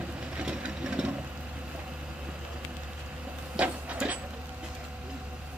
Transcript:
(no speech)